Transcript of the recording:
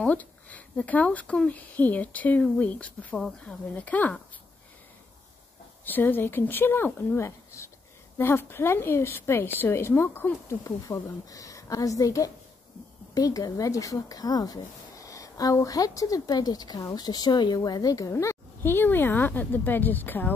The cows come here 2 weeks before having a calf, so they can chill out and rest. They have plenty of space, so it is more comfortable for them as they get bigger, ready for calving. I will head to the bedded cows to show you where they go now. Here we are at the bedded cow.